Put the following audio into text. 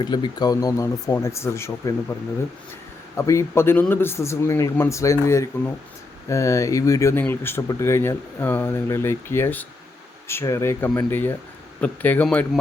ലഭിക്കാവുന്ന ഒന്നാണ് phone accessory shop എന്ന് പറയുന്നത്. അപ്പോൾ ഈ 11 ബിസിനസ്സുകൾ നിങ്ങൾക്ക് മനസ്സിലായെന്ന് വിചാരിക്കുന്നു. ഈ വീഡിയോ നിങ്ങൾക്ക് ഇഷ്ടപ്പെട്ട് കഴിഞ്ഞാൽ നിങ്ങൾ ലൈക്ക് ചെയ്യുക, ഷെയർ ചെയ്യുക, കമൻറ്റ് ചെയ്യുക. പ്രത്യേകമായിട്ട്.